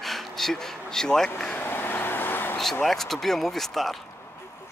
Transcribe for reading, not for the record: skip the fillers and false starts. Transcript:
She likes to be a movie star.